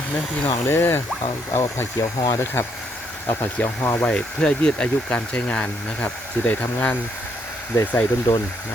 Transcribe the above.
นะพี่น้องเด้อเอาผ้าเขียวห่อนะครับ เอาผ้าเขียวห่อไว้เพื่อยืดอายุการใช้งานนะครับสิได้ทำงาน ได้ใส่ดนๆนะ